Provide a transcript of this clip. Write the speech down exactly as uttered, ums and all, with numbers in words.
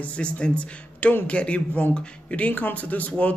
Existence. Don't get it wrong. You didn't come to this world.